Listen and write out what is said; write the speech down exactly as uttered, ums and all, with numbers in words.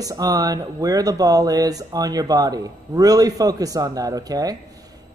On where the ball is on your body. Really focus on that, okay?